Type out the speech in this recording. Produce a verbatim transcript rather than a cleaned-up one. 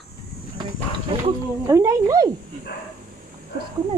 Ay, nay, nay! Diyos ko, nay.